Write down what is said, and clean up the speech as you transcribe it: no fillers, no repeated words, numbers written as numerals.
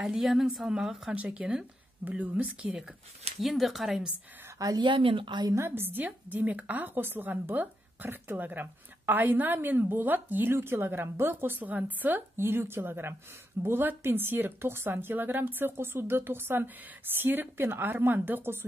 Әлияның салмағы қанша екенін білуіміз керек. Енді қараймыз. Әлия мен Айна бізде, демек, А қосылған Б 40 килограмм. Айна мен Болат 50 килограмм. Б қосылған С 50 килограмм. Болат пен Серік 90 килограмм, С қосу Д 90. Серік пен Арман Д қосу.